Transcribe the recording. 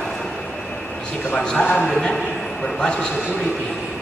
Visi kebangsaan dengan berbasis security.